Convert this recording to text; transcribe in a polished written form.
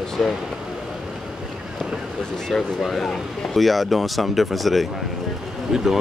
Circle. That's a circle right here. We y'all doing something different today. We doing.